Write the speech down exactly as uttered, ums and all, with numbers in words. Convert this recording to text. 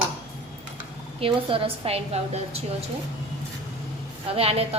કેવો સરસ fine powder થયો છે. હવે આને.